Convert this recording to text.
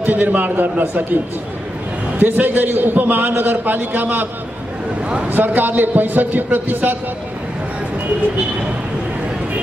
निर्माण गर्न सकिन्छ। त्यसैगरी उपमहानगरपालिकामा सरकारले 65%।